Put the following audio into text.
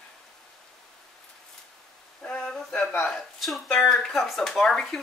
What's that, about 2/3 cups of barbecue